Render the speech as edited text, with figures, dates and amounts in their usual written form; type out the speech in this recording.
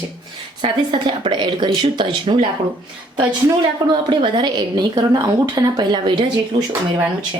સાથે સાથે આપણે એડ કરીશું તજનું લાકડું. તજનું લાકડું આપણે વધારે એડ નહીં કરવાનું, અંગૂઠાના પહેલાં વેઢા જેટલું જ ઉમેરવાનું છે.